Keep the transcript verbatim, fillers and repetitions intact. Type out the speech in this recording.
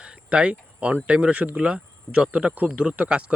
তাই অন টাইমের ওষুধগুলো যতটা খুব দ্রুত কাজ করে।